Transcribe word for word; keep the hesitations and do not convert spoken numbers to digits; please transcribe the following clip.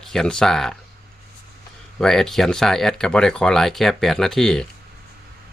เขียนซ่า ว่าแอดเขียนซ่าแอดก็บ่ได้ขอหลายแค่แปดนาที